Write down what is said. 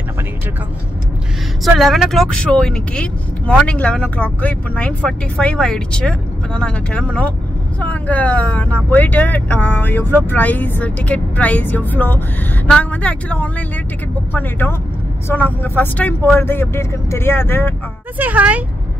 என்ன பண்ணிக்கிட்டு இருக்காங்க? So 11 o'clock show இன்னைக்கு மார்னிங் 11 o'clock. இப்போ 9:45 ஆயிடுச்சு. இப்போ தான் நாங்கள் கிளம்பணும். ஸோ அங்கே நான் போயிட்டு எவ்வளோ price, ticket price எவ்வளோ, நாங்கள் வந்து ஆக்சுவலாக ஆன்லைன்லேயே டிக்கெட் புக் பண்ணிட்டோம். ஸோ நாங்கள் ஃபஸ்ட் டைம் போகிறது எப்படி இருக்குன்னு தெரியாது. Say hi.